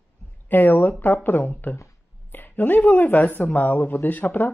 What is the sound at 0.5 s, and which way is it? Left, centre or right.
Speech, left.